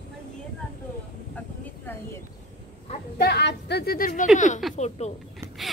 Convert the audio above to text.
ये ना तो, तुम्हीच नाही येत. आता आत्ताचे तर बघा फोटो.